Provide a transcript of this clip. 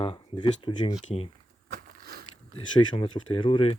Dwie studzienki, 60 metrów tej rury.